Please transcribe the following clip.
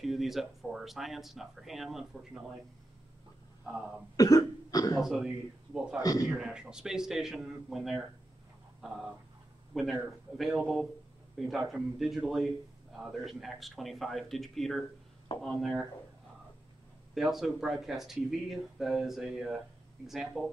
Few of these up for science, not for ham, unfortunately. Also, we'll talk to the International Space Station when they're available. We can talk to them digitally. There's an X25 digipeater on there. They also broadcast TV. That is a example.